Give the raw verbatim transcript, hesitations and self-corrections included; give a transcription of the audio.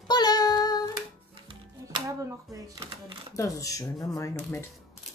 Bolle! Ich habe noch welche drin. Das ist schön, dann mache ich noch mit.